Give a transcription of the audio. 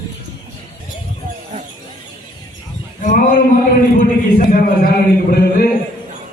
மாபெரும் மாட்டு வண்டி போட்டிக்கு சார்பாக அளிக்கப்படுகிறது.